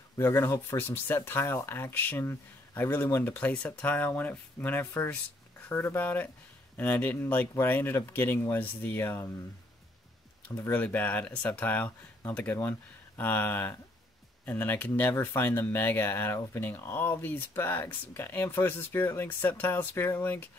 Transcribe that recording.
We are going to hope for some Sceptile action. I really wanted to play Sceptile when I first heard about it, and I didn't like what I ended up getting was the really bad Sceptile, not the good one. And then I could never find the Mega at opening all these packs. We've got Ampharos Spirit Link, Sceptile Spirit Link.